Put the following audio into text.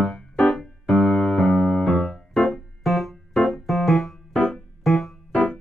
(no speech)